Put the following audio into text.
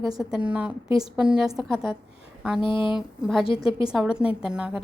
कसं त्यांना पीस पण जास्त खातात आणि भाजीतले पीस आवडत नाहीत त्यांना.